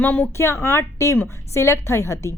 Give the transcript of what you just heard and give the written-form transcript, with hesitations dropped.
મુખ્ય આઠ team select થઈ હતી.